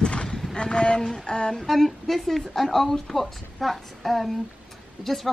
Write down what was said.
And then this is an old pot that just